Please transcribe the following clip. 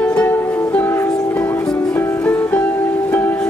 Ça fait pas mal de sens.